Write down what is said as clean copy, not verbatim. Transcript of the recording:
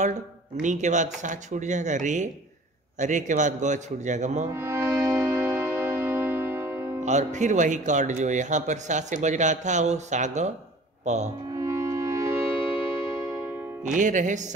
नी के बाद सा छूट जाएगा रे, रे के बाद ग छूट जाएगा म, और फिर वही कॉर्ड जो यहाँ पर सा से बज रहा था वो सा ग प। ये रहे।